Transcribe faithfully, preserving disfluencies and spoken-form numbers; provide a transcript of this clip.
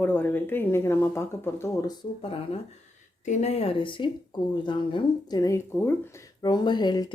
வரவேற்கிறேன். இன்றைக்கி நம்ம பார்க்க போகிறது ஒரு சூப்பரான திணை அரிசி கூழ் தாங்க. திணை கூழ் ரொம்ப ஹெல்த்தி.